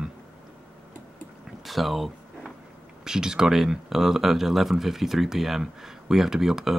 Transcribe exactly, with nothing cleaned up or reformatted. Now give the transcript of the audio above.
So she just got in at eleven fifty-three p m. We have to be up early.